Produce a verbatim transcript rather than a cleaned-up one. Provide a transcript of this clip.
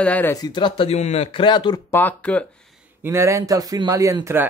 Vedere, si tratta di un Creature Pack inerente al film Alien tre.